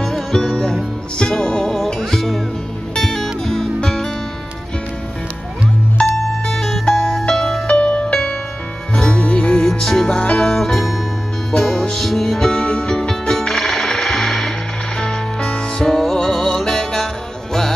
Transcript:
だ。そうそう。一番星にそれが。